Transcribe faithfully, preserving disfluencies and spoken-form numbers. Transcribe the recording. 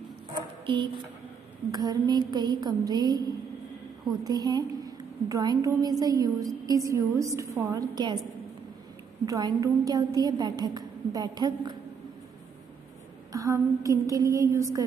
एक घर में कई कमरे होते हैं। Drawing room is a use is used for guest. Drawing room क्या होती है? बैठक। बैठक हम किन के लिए यूज़ करते?